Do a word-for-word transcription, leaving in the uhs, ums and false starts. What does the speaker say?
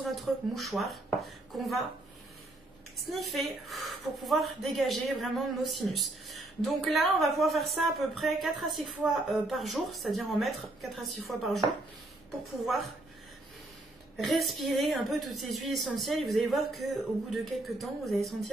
Notre mouchoir qu'on va sniffer pour pouvoir dégager vraiment nos sinus. Donc là, on va pouvoir faire ça à peu près quatre à six fois euh, par jour, c'est-à-dire en mettre quatre à six fois par jour pour pouvoir respirer un peu toutes ces huiles essentielles. Vous allez voir qu'au bout de quelques temps, vous allez sentir